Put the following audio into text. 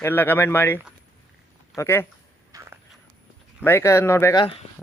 ಎಲ್ಲ ಕಮೆಂಟ್ ಮಾಡಿ. Okay, bike ನೋಡಬೇಕಾ?